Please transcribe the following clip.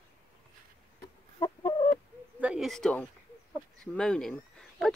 Is that your stonk? It's moaning. But